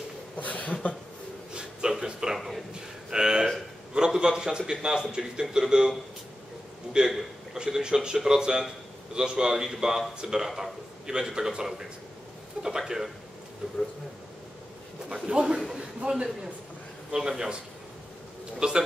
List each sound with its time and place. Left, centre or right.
0.4 s a sound: left
1.5 s a sound: centre
3.9 s a man's voice: centre
7.0 s a man's voice: centre
15.0 s a man's voice: centre
18.6 s a man's voice: centre